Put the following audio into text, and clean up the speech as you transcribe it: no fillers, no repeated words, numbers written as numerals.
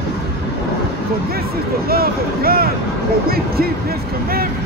For this is the love of God, that we keep his commandments.